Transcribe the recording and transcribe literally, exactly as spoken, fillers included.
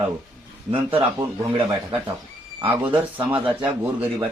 नंतर आपण घोंगड्या बैठका टाकू. अगोदर समाजाच्या गोरगरिबाच्या.